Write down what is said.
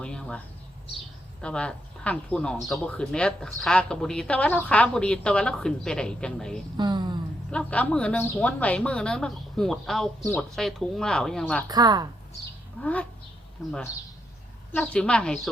ยังว่า แต่ว่าทางผู้น้องก็บ่ขึ้นแหน่ขาก็บ่ดี แต่ว่าเราขาบ่ดี แต่ว่าเราขึ้นไปได้จังได อืม เราก็เอามือหนึ่งโหนไว้มือหนึ่งแล้วก็หูดเอาหูดใส่ถุงเรายังว่า ค่ะ ป๊าดยังว่าเราสิมาให้โช